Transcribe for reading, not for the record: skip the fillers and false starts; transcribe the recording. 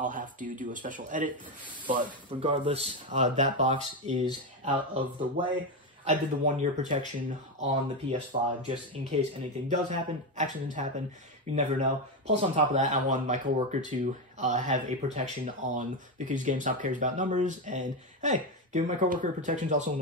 I'll have to do a special edit, but regardless, that box is out of the way. I did the 1-year protection on the PS5 just in case anything does happen, accidents happen, you never know. Plus, on top of that, I wanted my coworker to have a protection on, because GameStop cares about numbers, and hey, giving my coworker protection is also